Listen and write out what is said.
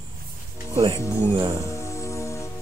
Oleh bunga.